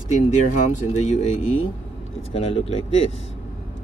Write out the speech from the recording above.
15 dirhams in the UAE, it's gonna look like this.